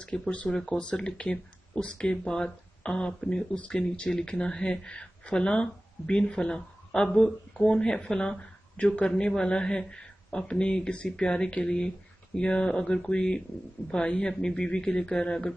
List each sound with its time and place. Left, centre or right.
0.1 s a man's voice: centre